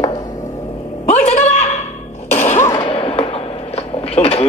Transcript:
뭘 쳐다봐! 전.